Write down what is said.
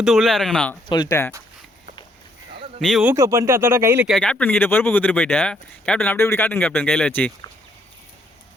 உள்ளே இறங்கினா சொல்லிட்டேன். நீ ஊக்க பண்ணிட்டு அதோட கையில் கேப்டன் கிட்ட பொறுப்பு கொடுத்துட்டு போயிட்ட. கேப்டன் அப்படியே இப்படி காட்டுங்க கேப்டன் கையில் வச்சு.